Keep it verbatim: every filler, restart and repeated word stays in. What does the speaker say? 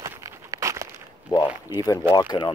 Well, even walking on